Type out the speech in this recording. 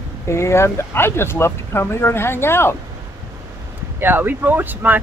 And I just love to come here and hang out. Yeah, we brought my